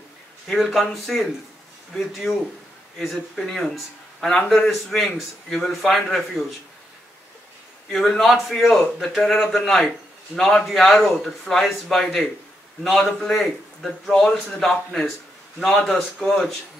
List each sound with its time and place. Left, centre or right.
0.5 s a man's voice: centre
3.4 s a man's voice: centre
7.9 s a man's voice: centre